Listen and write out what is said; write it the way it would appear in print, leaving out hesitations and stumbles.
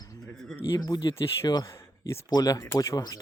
И будет еще из поля почва.